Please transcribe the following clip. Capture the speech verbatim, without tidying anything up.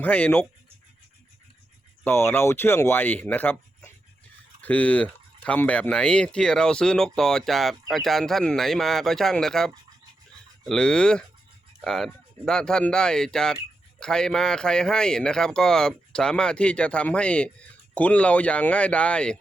ให้นก ต่อเราเชื่องไวนะครับ คือทำแบบไหนที่เราซื้อนกต่อจากอาจารย์ท่านไหนมาก็ช่างนะครับ หรือ ท่านได้จากใครมาใครให้นะครับ ก็สามารถที่จะทำให้คุ้นเราอย่างง่ายดาย